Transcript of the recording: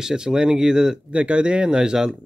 Sets of landing gear that go there, and those are